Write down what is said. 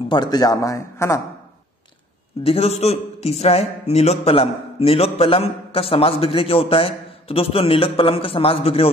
भरते जाना है, है ना। देखिए दोस्तों तीसरा है नीलोत्पलम। नीलोत्पलम का समास विग्रह क्या होता है? तो दोस्तों नीलोत्पलम का समास विग्रह।